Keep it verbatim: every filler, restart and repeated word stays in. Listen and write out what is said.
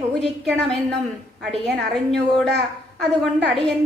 പൂജിക്കണമെന്നും അടിയൻ അറിഞ്ഞുകൂടാ. അതുകൊണ്ട് അടിയൻ.